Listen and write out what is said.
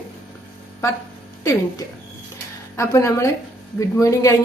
10 minute. അപ്പോൾ നമ്മൾ good morning കഴിഞ്ഞ്.